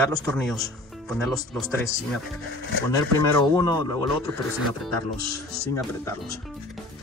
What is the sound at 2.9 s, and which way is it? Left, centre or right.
Speech, centre.